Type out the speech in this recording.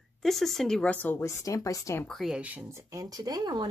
This is Cindy Russell with Stamp by Stamp Creations, and today I want